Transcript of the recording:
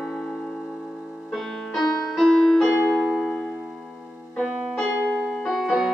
(no speech)